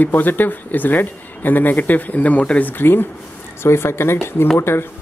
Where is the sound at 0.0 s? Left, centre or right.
Left.